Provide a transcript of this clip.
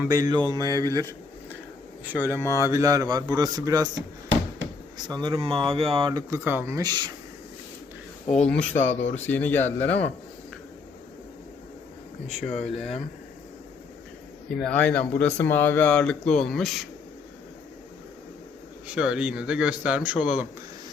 Belli olmayabilir. Şöyle maviler var. Burası biraz sanırım mavi ağırlıklı kalmış. Olmuş daha doğrusu, yeni geldiler ama. Şöyle. Yine aynen burası mavi ağırlıklı olmuş. Şöyle yine de göstermiş olalım.